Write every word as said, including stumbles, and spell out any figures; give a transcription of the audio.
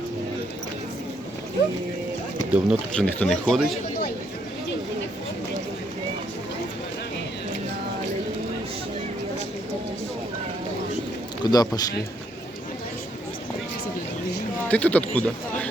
Давно тут вже ніхто не ходить. Куда пошли? Ты тут откуда?